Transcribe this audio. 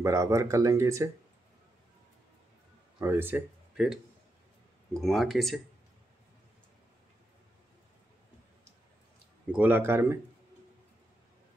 बराबर कर लेंगे इसे और इसे फिर घुमा के इसे गोल आकार में।